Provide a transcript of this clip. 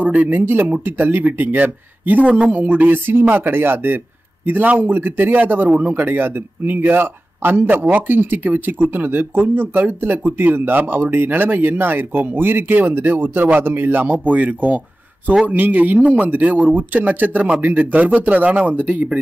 அவருடைய நெஞ்சில முட்டி தள்ளி விட்டீங்க. இது ஒன்றும் உங்களுடைய சினிமா கிடையாது, இதெல்லாம் உங்களுக்கு தெரியாதவர் ஒன்றும் கிடையாது. நீங்க அந்த வாக்கிங் ஸ்டிக்கை வச்சு குத்துனது கொஞ்சம் கழுத்துல குத்தி இருந்தா அவருடைய நிலைமை என்ன ஆயிருக்கும், உயிருக்கே வந்துட்டு உத்தரவாதம் இல்லாம போயிருக்கும். ஸோ நீங்க இன்னும் வந்துட்டு ஒரு உச்ச நட்சத்திரம் அப்படின்ற கர்வத்துல தானே வந்துட்டு இப்படி